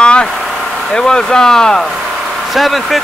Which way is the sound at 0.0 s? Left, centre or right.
Centre.